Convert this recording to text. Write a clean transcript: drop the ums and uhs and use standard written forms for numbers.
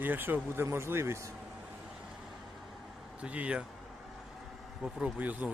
І якщо буде можливість, тоді я попробую знову.